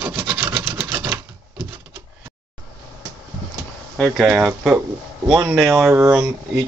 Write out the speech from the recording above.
Okay, I put one nail over on each.